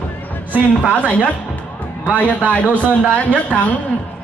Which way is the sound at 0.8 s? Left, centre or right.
Left.